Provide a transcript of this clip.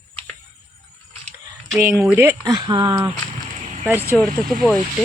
വേങ്ങൂര് ഭരിച്ചോടത്തേക്ക് പോയിട്ട്.